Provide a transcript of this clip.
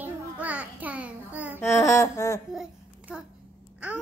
1, 2, 3, 4.